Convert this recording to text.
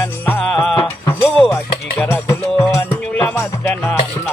అన్నా, నువ్వు అగ్గి గరగులో అన్యుల మధ్యన.